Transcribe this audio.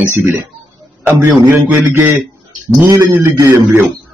Ngi sibile am réew, nii lañ koy liggéeyee, nii la ñuy liggéeyam réew.